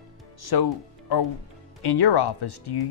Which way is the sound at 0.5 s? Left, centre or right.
Left.